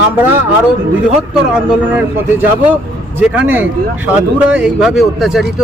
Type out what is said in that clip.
আমরা আরও বৃহত্তর আন্দোলনের পথে যাব, যেখানে সাধুরা এইভাবে অত্যাচারিত।